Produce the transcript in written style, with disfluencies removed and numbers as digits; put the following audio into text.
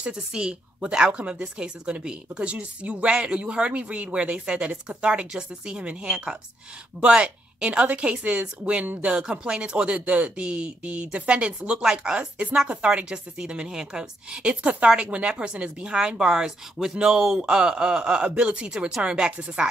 To see what the outcome of this case is going to be, because you read or you heard me read where they said that it's cathartic just to see him in handcuffs. But in other cases, when the complainants or the defendants look like us, it's not cathartic just to see them in handcuffs. It's cathartic when that person is behind bars with no ability to return back to society.